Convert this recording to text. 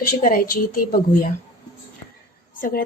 कशी करायची ते बघूया. सगळ्यात.